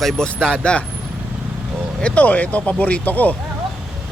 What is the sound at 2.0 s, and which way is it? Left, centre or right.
Speech, left.